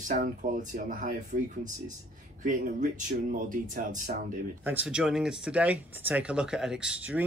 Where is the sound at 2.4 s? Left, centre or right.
Right.